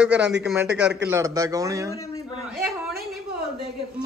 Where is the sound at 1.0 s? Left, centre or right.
Centre.